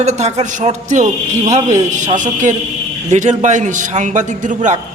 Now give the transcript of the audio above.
থাকার সত্ত্বেও কিভাবে শাসকের লিটল বাহিনী সাংবাদিকদের উপর।